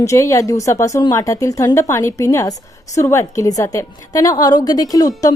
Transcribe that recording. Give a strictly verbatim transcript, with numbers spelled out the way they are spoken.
म्हणजे या दिवसापासून माठातील थंड पाणी पिण्यास सुरुवात केली जाते. त्यांना आरोग्य देखील उत्तम.